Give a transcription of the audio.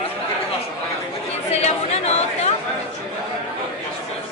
Inseriamo una nota.